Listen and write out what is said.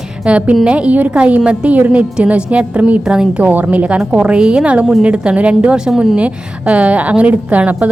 പിന്നെ ഈ ഒരു കൈമത്തെ ഈ ഒരു നെറ്റ് എന്ന് വെച്ച് കഴിഞ്ഞാൽ എത്ര മീറ്ററാണെന്ന് എനിക്ക് ഓർമ്മയില്ല. കാരണം കുറേ നാൾ മുന്നേ എടുത്താണ്, 2 വർഷം മുന്നേ അങ്ങനെ എടുത്തതാണ്. അപ്പോൾ.